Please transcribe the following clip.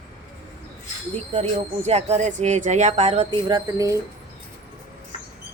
દીકરીઓ પૂજા કરે છે જયા પાર્વતી વ્રતની.